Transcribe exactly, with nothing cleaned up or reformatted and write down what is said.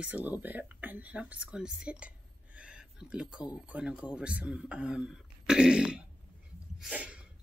A little bit, and then I'm just going to sit. I'm gonna go over some um.